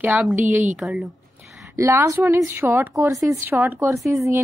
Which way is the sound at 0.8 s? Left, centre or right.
Centre.